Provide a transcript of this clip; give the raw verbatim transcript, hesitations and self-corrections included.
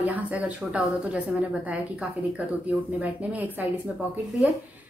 यहाँ से अगर छोटा होता तो जैसे मैंने बताया कि काफी दिक्कत होती है उठने बैठने में। एक साइड इसमें पॉकेट भी है।